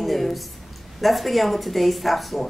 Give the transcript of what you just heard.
News. Let's begin with today's top story.